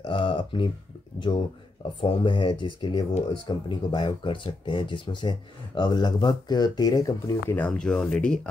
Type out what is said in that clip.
अपनी जो फॉर्म है जिसके लिए वो इस कंपनी को बाय आउट कर सकते हैं, जिसमें से लगभग 13 कंपनियों के नाम जो है ऑलरेडी।